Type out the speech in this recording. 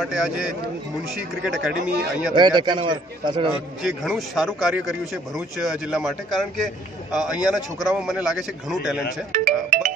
માટે આજે Munshi cricket academy અહીંયા તૈયાર થઈ છે, જે ઘણું સારું કાર્ય કર્યું છે ભરૂચ જિલ્લા માટે, કારણ કે અહીંયાના છોકરાઓ મને લાગે છે ઘણું ટેલેન્ટ છે.